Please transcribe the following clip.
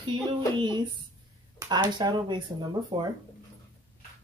P. Louise eyeshadow base in number 4.